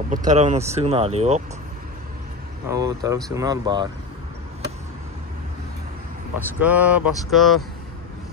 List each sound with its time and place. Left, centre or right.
0.1 s speech: right
2.7 s speech: centre
3.2 s speech: centre
3.4 s speech: centre
6.3 s speech: centre